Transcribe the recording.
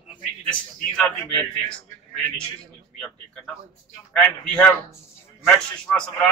These are the main things, main issues which we have taken up. And we have met Sushma Swaraj.